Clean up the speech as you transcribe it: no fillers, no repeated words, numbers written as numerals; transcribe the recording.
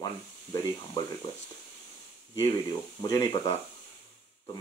One very humble request, ये video मुझे नहीं पता तुम।